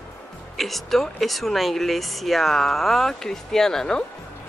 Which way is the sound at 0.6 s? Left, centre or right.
Centre.